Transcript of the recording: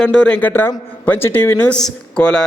Venkatraram, Punch TV news, Kolar.